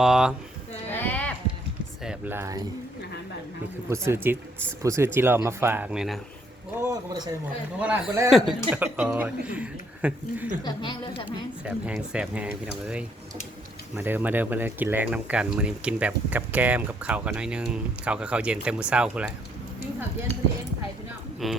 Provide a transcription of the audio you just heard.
แซ่บ แซ่บหลาย อาหารบ้านเฮา นี่คือผู้ซื้อจิหล่อมาฝากนี่นะ โอ้ย ก็บ่ได้ใส่หมวก ก็ว่าล้างไปแล้ว โอ้ย แซ่บแฮงเลย แซ่บแฮง แซ่บแฮง แซ่บแฮงพี่น้องเอ้ย มาเด้อ มาเด้อ มาเด้อ กินแลงนำกัน มื้อนี้กินแบบกับแกล้มกับข้าวกันหน่อยนึง ข้าวกับข้าวเย็นแต่มื้อเช้าพู้นแหละ กินข้าวเย็นพอดีเอ็นไข่พี่น้อง